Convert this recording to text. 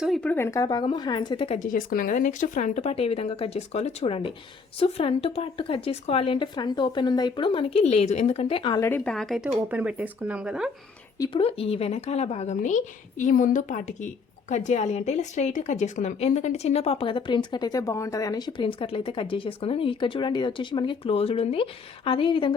So ఇప్పుడు వెనకాల భాగము హ్యాండ్స్ అయితే కట్ చేసేసుకున్నాం కదా. Next front part ఏ విధంగా కట్ చేసుకోవాలో చూడండి. So front part cut చేసుకోవాలి అంటే ఫ్రంట్ ఓపెన్ ఉందా ఇప్పుడు మనకి? లేదు, ఎందుకంటే ఆల్రెడీ బ్యాక్ అయితే ఓపెన్ పెట్టేసుకున్నాం కదా. ఇప్పుడు ఈ వెనకాల భాగంని ఈ ముందు పార్ట్కి కట్ చేయాలి అంటే ఇలా స్ట్రైట్గా కట్ చేసుకుందాం. ఎందుకంటే చిన్న పాప కదా, ప్రిన్స్ కట్ అయితే బాగుంటుంది అనేసి ప్రిన్స్ కట్లు అయితే కట్ చేసేసుకుందాం. ఇక్కడ చూడండి, ఇది వచ్చేసి మనకి క్లోజ్డ్ ఉంది. అదే విధంగా.